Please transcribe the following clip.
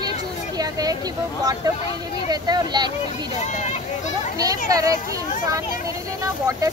Choose किया गया है कि वो वाटर पे भी रहता है और लैंड पे भी रहता है। तो वो क्लेम कर रहा है कि इंसान ने मेरे लिए ना वाटर।